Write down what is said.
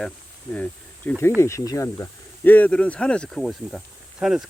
예, 지금 굉장히 싱싱합니다. 얘들은 산에서 크고 있습니다. 산에서.